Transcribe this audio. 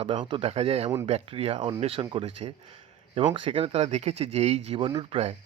সাধারণত দেখা যায় এমন ব্যাকটেরিয়া অন্বেষণ করেছে এবং সেখানে তারা দেখেছে যে এই জীবাণুর প্রায়